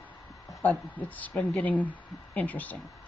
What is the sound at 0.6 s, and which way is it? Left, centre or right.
Speech, centre.